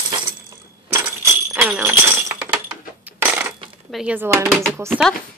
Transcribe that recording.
I don't know. But he has a lot of musical stuff.